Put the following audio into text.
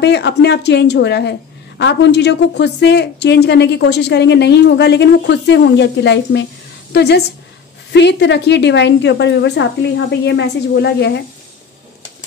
पे अपने आप चेंज हो रहा है। आप उन चीज़ों को खुद से चेंज करने की कोशिश करेंगे नहीं होगा, लेकिन वो खुद से होंगी आपकी लाइफ में। तो जस्ट फेथ रखिए डिवाइन के ऊपर। व्यूअर्स, आपके लिए यहाँ पे ये मैसेज बोला गया है।